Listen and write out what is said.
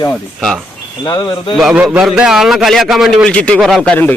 മതി. അല്ലാതെ വെറുതെ വെറുതെ ആളിനെ കളിയാക്കാൻ വേണ്ടി വിളിച്ചിട്ട് കുറെ ആൾക്കാരുണ്ട്.